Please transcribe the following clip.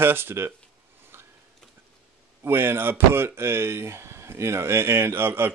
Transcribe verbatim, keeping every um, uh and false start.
Tested it when I put a, you know, and, and I've, I've